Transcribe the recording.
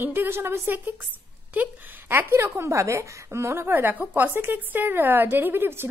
Integration হবে সেক x. ঠিক একই রকম ভাবে মনে করে দেখো, কসেক এক্স এর ডেরিভেটিভ ছিল।